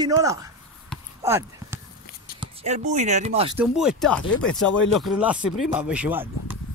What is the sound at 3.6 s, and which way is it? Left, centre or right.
Speech, centre.